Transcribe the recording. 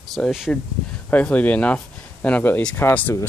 So it should hopefully be enough. Then I've got these castles.